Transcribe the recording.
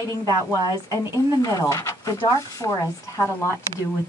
That was, and in the middle, the dark forest had a lot to do with.